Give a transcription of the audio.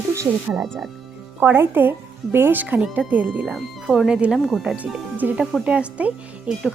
সেরে ফেলা যাক। কড়াইতে বেশ খানিকটা তেল দিলাম, ফোড়নে দিলাম গোটা জিরে। জিরেটা ফুটে আসতেই একটু।